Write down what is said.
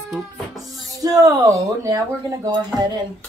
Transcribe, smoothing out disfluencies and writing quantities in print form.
So now we're gonna go ahead and